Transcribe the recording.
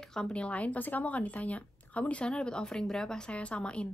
Ke company lain pasti kamu akan ditanya, "Kamu di sana dapat offering berapa? Saya samain."